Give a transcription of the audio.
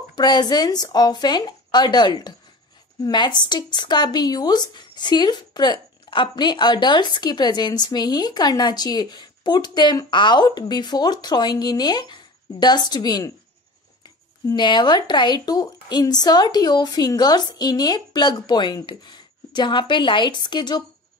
Presence of an adult. Matchsticks का भी use सिर्फ अपने अडल्ट्स की प्रेजेंस में ही करना चाहिए। Put them out before throwing in a dustbin. Never try to insert your fingers in a plug point. जहां पे लाइट्स के जो